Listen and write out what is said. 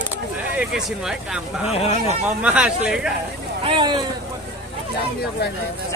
एकैछिनमा है काम त मासले क्या।